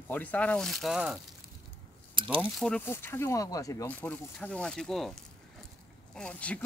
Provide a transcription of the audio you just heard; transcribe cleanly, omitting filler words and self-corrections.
벌이 싸나우니까 면포를 꼭 착용하고 하세요. 면포를 꼭 착용하시고 지금.